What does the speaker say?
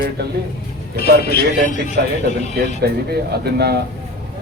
ರೇಟಲ್ಲಿ FRP rate ಏನು fix ಆಗೈತೆ, ಅದನ್ನ ಕೇಳ್ತಾ ಇದೀವಿ. ಅದನ್ನ.